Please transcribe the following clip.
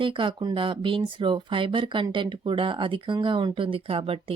అంతేకాకుండా బీన్స్లో fibre content కూడా అధికంగా ఉంటుంది కాబట్టి.